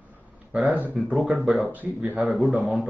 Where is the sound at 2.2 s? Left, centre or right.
Centre.